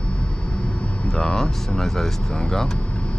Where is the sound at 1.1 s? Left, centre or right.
Centre.